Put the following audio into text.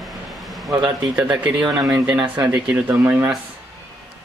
分かっていただけるようなメンテナンスができると思います。